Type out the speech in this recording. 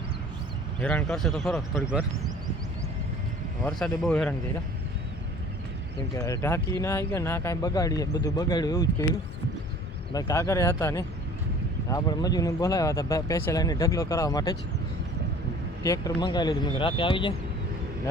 હેરાન કરશે તો ખરો થોડીક વાર. વરસાદે બહુ હેરાન કર્યા, કેમ કે ઢાંકી ના આવી ગયા, ના કાંઈ બગાડી, બધું બગાડ્યું એવું જ કર્યું. ભાઈ કાગરે હતા ને આપણે મજૂરને બોલાવ્યા હતા સ્પેશિયલ એને ઢગલો કરાવવા માટે જ. ટ્રેક્ટર મંગાવી લીધું, મેં રાતે આવી જાય.